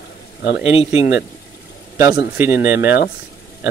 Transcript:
Anything that doesn't fit in their mouth.